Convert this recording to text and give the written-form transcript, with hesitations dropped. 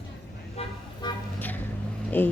এই।